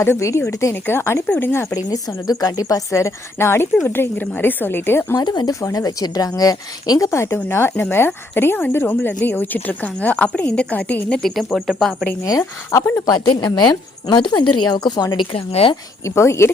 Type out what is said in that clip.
அதை வீடியோ எடுத்து எனக்கு அனுப்பி விடுங்க அப்படின்னு சொன்னது கண்டிப்பாக சார் நான் அனுப்பி விடுறேங்கிற மாதிரி சொல்லிட்டு மது வந்து ஃபோனை வச்சிடுறாங்க. எங்கே பார்த்தோம்னா நம்ம ரியா வந்து ரூம்ல இருந்து யோசிச்சுட்டு இருக்காங்க. அப்படி இந்த காத்து என்ன திட்டம் போட்டிருப்பா அப்படின்னு பார்த்து நம்ம மது வந்து ரியாவுக்கு ஃபோன் அடிக்கிறாங்க. இப்போ.